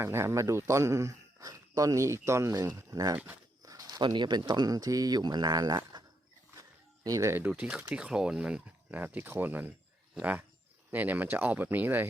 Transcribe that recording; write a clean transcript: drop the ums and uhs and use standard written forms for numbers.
นะครับมาดูต้นนี้อีกต้นหนึ่งนะครับ ต้นนี้ก็เป็นต้นที่อยู่มานานละ นี่เลยดูที่โคลนมันนะครับ ที่โคนมันนะ เนี่ยมันจะออกแบบนี้เลย